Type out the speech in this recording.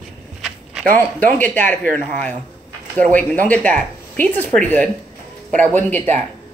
Don't get that if you're in Ohio. Go to Wakeman. Don't get that. Pizza's pretty good, but I wouldn't get that.